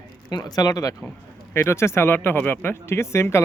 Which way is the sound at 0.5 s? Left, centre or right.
Left.